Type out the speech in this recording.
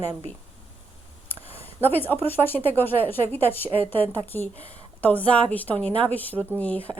Gnębi. No więc oprócz właśnie tego, że widać tą zawiść, tą nienawiść wśród nich,